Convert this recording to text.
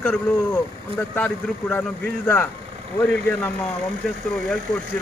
ಕರುಗಳು ಒಂದು ಹತ್ತಾರು ಇದ್ದರೂ ಕೂಡ ಬೀಜದ ಓರಿಗೆ ನಮ್ಮ ವಂಶಸ್ಥರು ಹೇಳ್ಕೊಡ್ಸಿರೋ.